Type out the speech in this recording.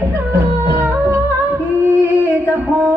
พี่จะขอ